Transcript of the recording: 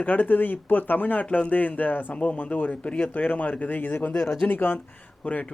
அதுக்கு அடுத்தது இப்போ தமிழ்நாட்டில் வந்து இந்த சம்பவம் வந்து ஒரு பெரிய துயரமாக இருக்குது. இதுக்கு வந்து ரஜினிகாந்த் ஒரு